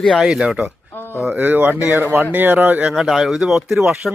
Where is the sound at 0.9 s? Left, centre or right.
Left.